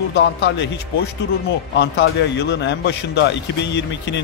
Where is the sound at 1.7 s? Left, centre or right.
Left.